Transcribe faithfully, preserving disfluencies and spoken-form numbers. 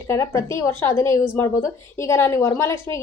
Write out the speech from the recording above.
ಇಟ್ಕೊಂಡ್ರೆ ಪ್ರತಿ ವರ್ಷ ಅದನ್ನೇ ಯೂಸ್ ಮಾಡ್ಬೋದು. ಈಗ ನಾನು ವರಮಹಾಲಕ್ಷ್ಮಿಗೆ.